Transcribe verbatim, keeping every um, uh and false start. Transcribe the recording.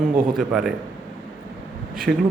হতে পারে, সেগুলো।